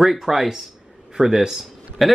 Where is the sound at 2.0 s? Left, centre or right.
Centre.